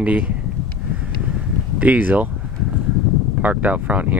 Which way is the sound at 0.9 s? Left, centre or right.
Right.